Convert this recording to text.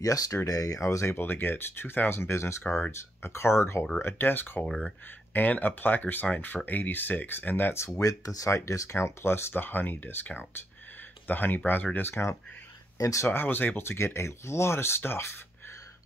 Yesterday, I was able to get 2,000 business cards, a card holder, a desk holder, and a placard sign for 86, and that's with the site discount plus the Honey discount, the Honey browser discount. And so I was able to get a lot of stuff.